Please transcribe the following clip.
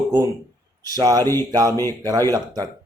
डोकवून सारी कामे करावी लागतात.